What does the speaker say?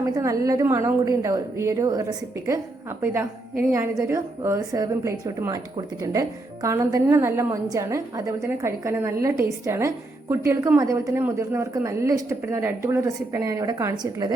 സമയത്ത് നല്ലൊരു മണവും കൂടി ഉണ്ടാവും ഈ ഒരു റെസിപ്പിക്ക്. അപ്പോൾ ഇതാ ഇനി ഞാനിതൊരു സെർവിങ് പ്ലേറ്റിലോട്ട് മാറ്റി കൊടുത്തിട്ടുണ്ട്. കാണാൻ തന്നെ നല്ല മൊഞ്ചാണ്, അതേപോലെ തന്നെ കഴിക്കാൻ നല്ല ടേസ്റ്റാണ്. കുട്ടികൾക്കും അതേപോലെ തന്നെ മുതിർന്നവർക്കും നല്ല ഇഷ്ടപ്പെടുന്ന ഒരു അടിപൊളി റെസിപ്പിയാണ് ഞാനിവിടെ കാണിച്ചിട്ടുള്ളത്.